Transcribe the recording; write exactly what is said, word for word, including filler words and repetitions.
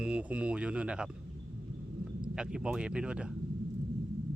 มูคูมูอยู่นู่นนะครับ จากที่มองเห็นไม่รู้เด้อ